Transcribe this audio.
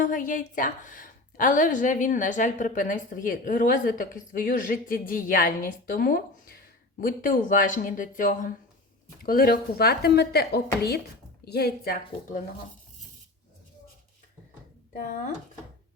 Яйця, але вже він, на жаль, припинив свій розвиток і свою життєдіяльність. Тому будьте уважні до цього, коли рахуватимете оплід яйця купленого. Так.